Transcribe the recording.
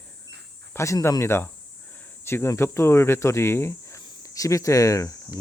파신답니다. 지금 벽돌 배터리 12셀.